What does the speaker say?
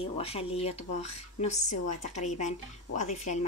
واخليه يطبخ نص سوا تقريبا، وأضيف له.